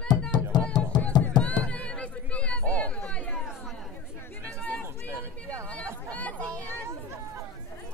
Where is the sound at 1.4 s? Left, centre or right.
Centre.